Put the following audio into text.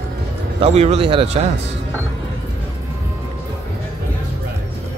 Thought we really had a chance.